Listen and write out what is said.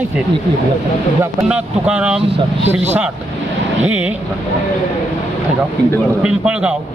Tukaram Shirsat हे Pimpalgaon.